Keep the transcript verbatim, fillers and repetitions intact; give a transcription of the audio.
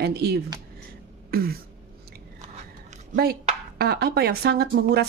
And Eve. Baik, uh, apa yang sangat menguras.